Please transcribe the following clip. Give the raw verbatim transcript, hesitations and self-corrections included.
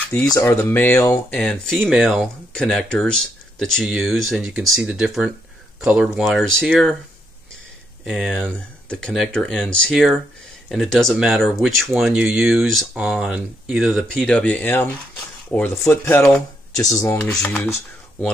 These are the male and female connectors that you use, and you can see the different colored wires here, and the connector ends here. And it doesn't matter which one you use on either the P W M or the foot pedal, just as long as you use one.